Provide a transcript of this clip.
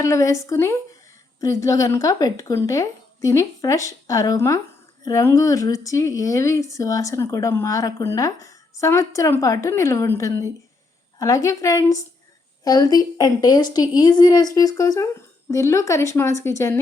వేసుకుని ఫ్రిడ్జ్లో కనుక పెట్టుకుంటే దీని ఫ్రెష్ అరోమా, రంగు, రుచి ఏవి సువాసన కూడా మారకుండా సంవత్సరం పాటు నిల్వ ఉంటుంది. అలాగే friends, healthy and tasty easy recipes కోసం దిల్లు కరిష్మాస్ కిచెన్ని.